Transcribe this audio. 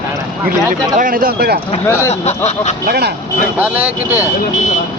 ತಗೋಣ, ಇದು ತಗ ತಗೋಣ.